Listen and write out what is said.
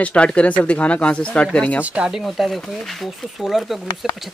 Start करें sir, दिखाना कहाँ से स्टार्ट करेंगे आप? स्टार्टिंग होता है देखो ये 216 रुपये ग्रुप से।